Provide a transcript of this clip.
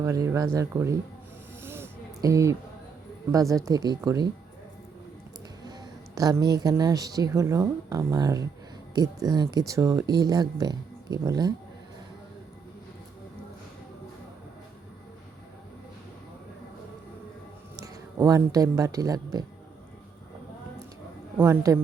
বাড়ির বাজার করি, এই বাজার থেকেই করি। তা আমি এখানে আসছি হলো আমার কিছু লাগবে, কি বলে, ওয়ান টাইম বাটি লাগবে। One time.